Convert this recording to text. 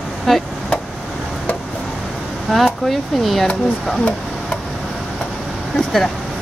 はい。ああ、こういうふうにやるんですか。そしたら。